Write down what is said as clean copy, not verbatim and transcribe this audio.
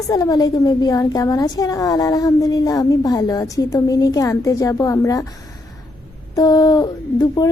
আসসালামু আলাইকুম এভরিওয়ান, কেমন আছেন? আলহামদুলিল্লাহ আমি ভালো আছি। তো মিনিকে আনতে যাব আমরা। তো দুপুর।